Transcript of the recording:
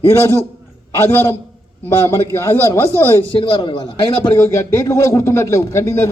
ఈరోజు ఆదివారం, మనకి ఆదివారం శనివారం ఇవాళ అయినప్పటికీ డేట్లు కూడా గుర్తుండట్లేవు. కంటిన్యూ.